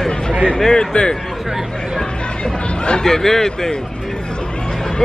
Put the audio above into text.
I'm getting everything. I'm getting everything.